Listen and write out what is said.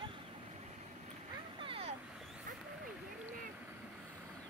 Aklıma yerine.